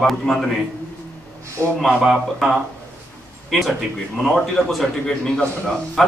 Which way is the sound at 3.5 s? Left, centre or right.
Centre.